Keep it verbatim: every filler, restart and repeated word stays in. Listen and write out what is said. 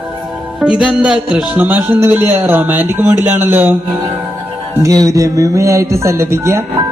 ഇതെന്താ കൃഷ്ണമാഷ് ഇന്ന് വലിയ റൊമാൻറ്റിക് മൂഡിലാണല്ലോ? ഗൗരിയമ്മയായിട്ട് സല്ലപിക്കുക.